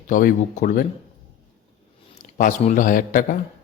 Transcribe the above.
তবেই বুক করবেন। পাস মূল্য 1000 টাকা।